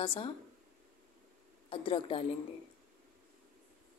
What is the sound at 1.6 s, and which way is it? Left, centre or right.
Speech, left.